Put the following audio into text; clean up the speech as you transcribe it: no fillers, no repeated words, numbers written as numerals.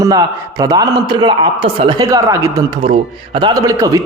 ಮುನ್ನ ಪ್ರಧಾನಮಂತ್ರಿಗಳ ಆಪ್ತ ಸಲಹೆಗಾರರಾಗಿದ್ದಂಥವರು. ಅದಾದ ಬಳಿಕ.